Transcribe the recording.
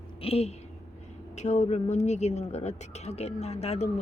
에이, 겨울을 못 이기는 걸 어떻게 하겠나. 나도.